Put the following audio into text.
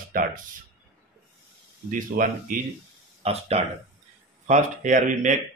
Studs. This one is a stud. First here we make